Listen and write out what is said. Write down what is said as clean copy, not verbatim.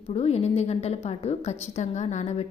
ఇప్పుడు 8 గంటల పాటు ఖచ్చితంగా నానబెట్టు.